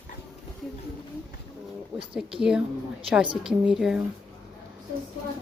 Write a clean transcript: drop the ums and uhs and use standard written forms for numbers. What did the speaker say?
Ось такі часики міряю.